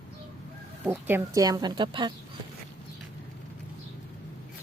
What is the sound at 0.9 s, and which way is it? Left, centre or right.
A woman's voice, centre.